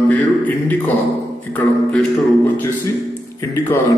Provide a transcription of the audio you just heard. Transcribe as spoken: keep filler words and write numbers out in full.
పేరు ఇండికాల్. ఇక్కడ play store open చేసి ఇండికాల్.